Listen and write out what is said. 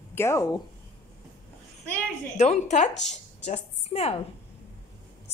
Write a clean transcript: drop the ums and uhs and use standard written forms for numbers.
Go. Where is it? Don't touch, just smell.